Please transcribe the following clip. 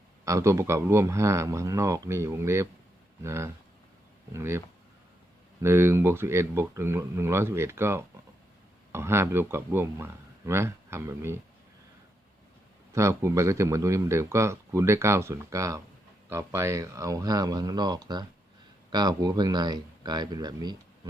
เอาตัวประกอบร่วม5มาข้างนอกนี่วงเล็บนะ วงเล็บ1บวก11บวก111ก็ เอา5เป็นตัวประกอบร่วมมาเห็นไหมทำแบบนี้ ถ้าคูณไปก็จะเหมือนตรงนี้เหมือนเดิมก็คูณได้9ส่วน9ต่อไปเอา5มาข้างนอกนะ9คูณเข้าข้างในกลายเป็นแบบนี้